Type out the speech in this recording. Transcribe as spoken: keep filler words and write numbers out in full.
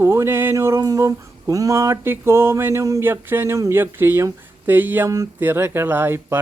കൂനേനുറുമ്പും കുമ്മാട്ടിക്കോമനും യക്ഷനും യക്ഷിയും Theyyam തിറകളായി.